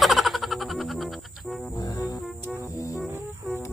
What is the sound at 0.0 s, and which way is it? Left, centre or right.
Music, centre.